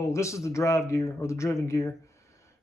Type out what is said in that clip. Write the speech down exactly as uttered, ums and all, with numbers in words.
This is the drive gear or the driven gear.